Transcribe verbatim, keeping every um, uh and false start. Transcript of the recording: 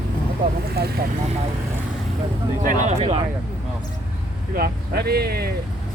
เมื่อก่อนมันก็ไปกลับมาไป เสร็จแล้วเหรอพี่หลวง พี่หลวงแล้วพี่